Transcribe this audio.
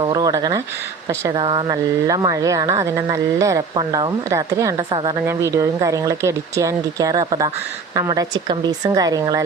ചോറ് കൊടുക്കണേ. പക്ഷേ അതാ നല്ല മഴയാണ്, അതിന് നല്ല ഇരപ്പുണ്ടാവും. രാത്രിയാണ് സാധാരണ ഞാൻ വീഡിയോയും കാര്യങ്ങളൊക്കെ എഡിറ്റ് ചെയ്യാനിരിക്കാറ്. അപ്പോൾ അതാ നമ്മുടെ ചിക്കൻ പീസും കാര്യങ്ങളെല്ലാം.